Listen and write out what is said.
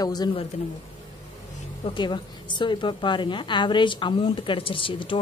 1000 வருது நமக்கு. ஓகேவா? ஸோ இப்போ பாருங்கள், ஆவரேஜ் அமௌண்ட் கிடச்சிருச்சு. இது.